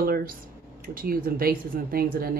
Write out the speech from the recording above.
Which you use in vases and things of that nature.